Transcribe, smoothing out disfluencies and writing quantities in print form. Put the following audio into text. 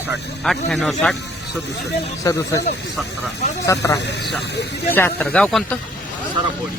98 60 67 67 17 76. गाव कोणतं? सराफवाडी.